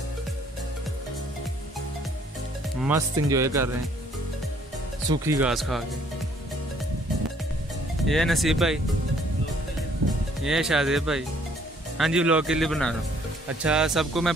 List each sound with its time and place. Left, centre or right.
2.8 s speech: centre
5.1 s speech: centre
8.1 s speech: centre
10.4 s speech: centre